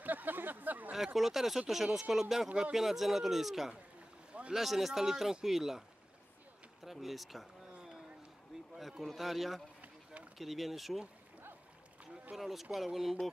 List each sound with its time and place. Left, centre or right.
0.0 s a sound: right
0.9 s speech: centre
4.3 s boat: right
4.6 s speech: centre
9.0 s speech: centre
12.4 s speech: centre